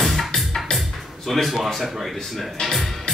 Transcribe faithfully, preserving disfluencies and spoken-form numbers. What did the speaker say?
So on this one I separated the snare.